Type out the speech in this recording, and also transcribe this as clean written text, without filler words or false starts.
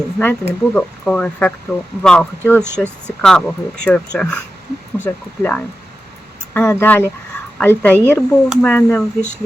Знаєте, не було такого ефекту вау. Хотіла щось цікавого, якщо я вже купляю. Далі Альтаїр був в мене в.